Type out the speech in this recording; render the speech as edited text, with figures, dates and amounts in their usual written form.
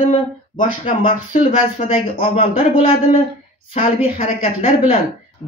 Boshqa mas'ul vazifadagi amaldor bo'ladimi, salbiy harakatlar bilan.